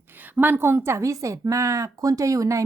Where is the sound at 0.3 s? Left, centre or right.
Right.